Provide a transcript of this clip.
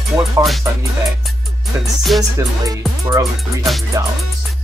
Four parts on eBay consistently were over $300.